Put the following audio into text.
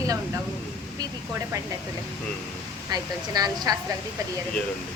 ಇಲ್ಲ ಉಂಟು ಅವು ಪೀಪಿ ಕೋಡೆ ಪಂಡತುಲೆ. ಆಯ್ತು, ಒಂಚೆ ನಾನು ಶಾಸ್ತ್ರ ದೀಪದಿಯರು. ಉಂಡು.